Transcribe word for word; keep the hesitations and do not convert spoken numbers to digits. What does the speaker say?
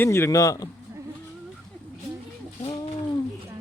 ยินอยู่ดอกเนาะ.